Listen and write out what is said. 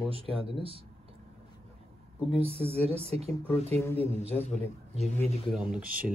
Hoş geldiniz. Bugün sizlere Sekin proteini deneyeceğiz. Böyle 27 gramlık şişeler.